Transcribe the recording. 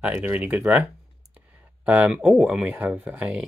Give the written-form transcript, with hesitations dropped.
That is a really good rare. Oh, and we have a